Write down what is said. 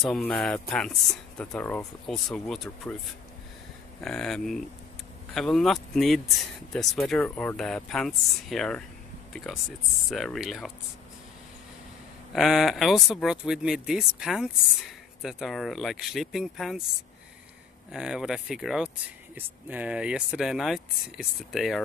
Some pants that are also waterproof. I will not need the sweater or the pants here because it's really hot. I also brought with me these pants that are like sleeping pants. What I figured out is yesterday night is that they are